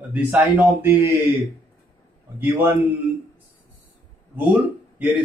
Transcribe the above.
The sign of the given rule. Here is.